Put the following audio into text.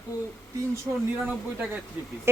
399 টাকায় three piece.